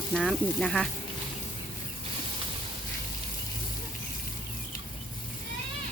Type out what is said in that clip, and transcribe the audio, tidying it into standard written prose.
น้ำอีกนะคะ